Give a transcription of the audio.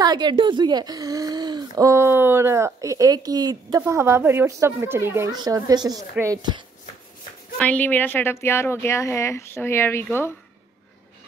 आगे डोज हुई है और एक ही दफ़ा हवा भरी और सब में चली गई। So this is great. Finally मेरा सेटअप तैयार हो गया है। So here we go.